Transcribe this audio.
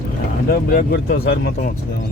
అంటే బ్రేక్ కొడితే ఒకసారి మొత్తం వస్తుంది.